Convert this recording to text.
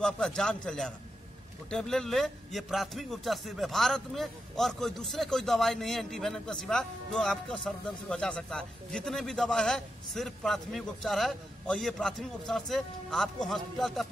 तो आपका जान चल जाएगा। तो टेबलेट ले, ये प्राथमिक उपचार सिर्फ है भारत में, और कोई दूसरे कोई दवाई नहीं है एंटीवेनम का सिवा जो आपका सर्पदंश से बचा सकता है। जितने भी दवा है सिर्फ प्राथमिक उपचार है, और ये प्राथमिक उपचार से आपको हॉस्पिटल तक।